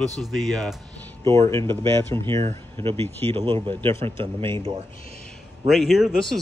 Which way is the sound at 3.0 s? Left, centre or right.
Centre.